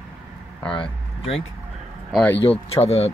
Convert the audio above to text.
All right. Drink. All right, you'll try the